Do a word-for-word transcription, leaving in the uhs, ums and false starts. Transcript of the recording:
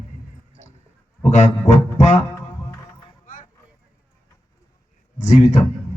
ఒక గొప్ప జీవితం.